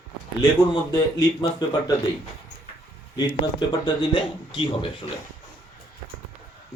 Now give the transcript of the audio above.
লেবুর মধ্যে লিটমাস পেপারটা দেই, লিটমাস পেপারটা দিলে কি হবে আসলে?